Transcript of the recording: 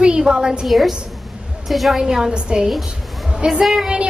Three volunteers to join me on the stage. Is there any